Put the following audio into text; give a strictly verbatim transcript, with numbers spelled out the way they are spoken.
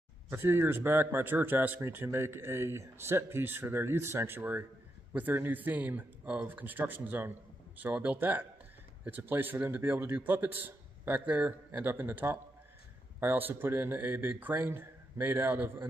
A few years back, my church asked me to make a set piece for their youth sanctuary with their new theme of construction zone. So I built that. It's a place for them to be able to do puppets back there and up in the top. I also put in a big crane made out of an